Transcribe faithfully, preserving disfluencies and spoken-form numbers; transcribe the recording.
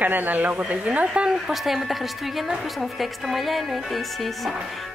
Κανένα λόγο δεν γινόταν. Πώς θα είμαι τα Χριστούγεννα, ποιος θα μου φτιάξει τα μαλλιά, εννοείται η Σύση.